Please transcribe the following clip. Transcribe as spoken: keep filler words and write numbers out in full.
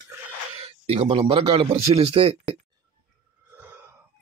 ఇక మనం మరొకటి పరిశీలిస్తే.